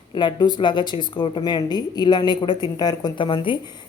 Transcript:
లడ్డూస్ లాగా చేసుకోవటమే అండి. ఇలానే కూడా తింటారు కొంతమంది.